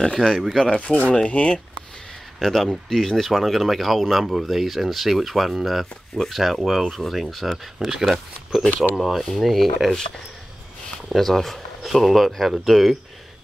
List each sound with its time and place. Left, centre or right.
0.0 s speech: centre
0.3 s speech: centre
0.7 s speech: left
2.4 s speech: centre
11.1 s speech: centre